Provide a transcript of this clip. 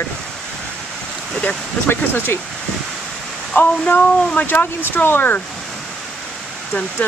Right there. That's my Christmas tree. Oh no, my jogging stroller. Dun, dun.